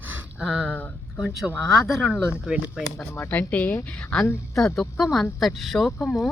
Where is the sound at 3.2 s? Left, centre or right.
Left.